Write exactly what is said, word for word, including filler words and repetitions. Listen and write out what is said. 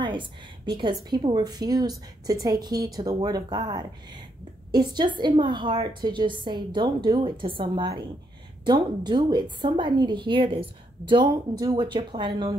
Because people refuse to take heed to the word of God. It's just in my heart to just say, don't do it to somebody. Don't do it. Somebody need to hear this. Don't do what you're planning on.